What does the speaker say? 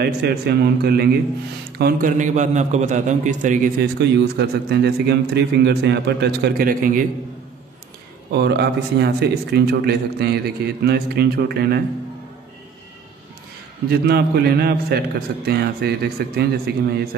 Right side से हम on कर लेंगे। ऑन करने के बाद मैं आपको बताता हूँ किस तरीके से इसको यूज़ कर सकते हैं। जैसे कि हम 3 फिंगर से यहाँ पर टच करके रखेंगे और आप इसे यहाँ से स्क्रीनशॉट ले सकते हैं। ये देखिए, इतना स्क्रीनशॉट लेना है, जितना आपको लेना है आप सेट कर सकते हैं। यहाँ से देख सकते हैं, जैसे कि मैं ये